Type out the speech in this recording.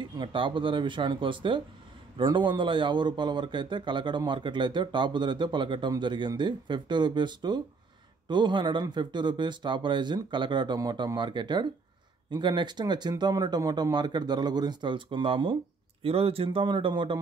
ఇంకా టాప్ ధర విషయానికి వస్తే 250 రూపాయల వరకు అయితే కలకడ మార్కెట్లో అయితే టాప్ ధర అయితే పలకటం జరిగింది. 50 rupees to 250 rupees top price in Kalakada tomato marketed. ఇంకా నెక్స్ట్ ఇంకా చింతామణి టమోటా మార్కెట్ ధరల గురించి తెలుసుకుందాము. ఈరోజు చింతామణి టమోటా.